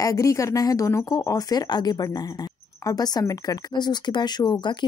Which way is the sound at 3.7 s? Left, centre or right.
Left.